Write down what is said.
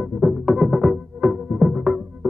(no speech)